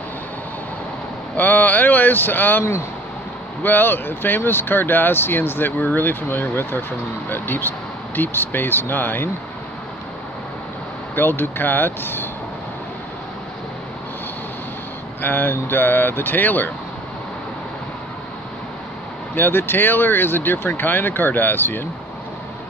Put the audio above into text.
Anyways, well, famous Cardassians that we're really familiar with are from Deep Space Nine, Gul Dukat, and the Taylor. Now, the Taylor is a different kind of Cardassian.